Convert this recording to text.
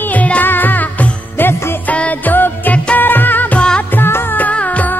Base अजो के करा बातां।